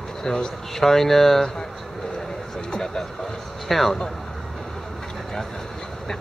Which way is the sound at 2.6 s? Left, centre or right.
Centre.